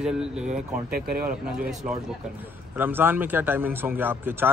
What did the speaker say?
जल्द जो है कांटेक्ट करें और अपना जो है स्लॉट बुक करें। रमज़ान में क्या टाइमिंग्स होंगे आपके? 4